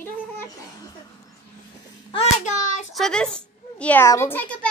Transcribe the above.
You don't like that. Alright, guys. So this, yeah. I'm gonna take a